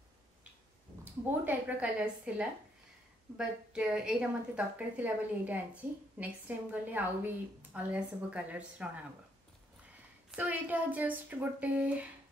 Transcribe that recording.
ବହୁତ ଟାଇପ୍ର କଲର୍ସ ଥିଲା, ବଟ୍ ଏଇଟା ମୋତେ ଦରକାର ଥିଲା ବୋଲି ଏଇଟା ଆଣିଛି। ନେକ୍ସଟ ଟାଇମ୍ ଗଲେ ଆଉ ବି ଅଲଗା ସବୁ କଲର୍ସର ଅଣାହେବ। ସୋ ଏଇଟା ଜଷ୍ଟ ଗୋଟେ।